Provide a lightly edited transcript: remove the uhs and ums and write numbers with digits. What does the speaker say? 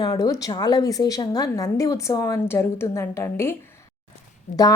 నాడు చాలా విశేషంగా నంది ఉత్సవం అని జరుగుతుందంట అండి.